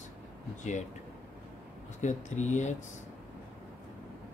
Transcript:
Z, उसके बाद 3x।